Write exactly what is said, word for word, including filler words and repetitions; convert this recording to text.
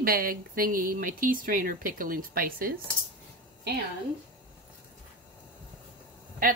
Bag thingy, my tea strainer pickling spices. And at